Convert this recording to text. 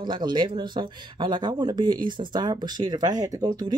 Was like 11 or so. I was like, I want to be an Eastern Star, but shit, if I had to go through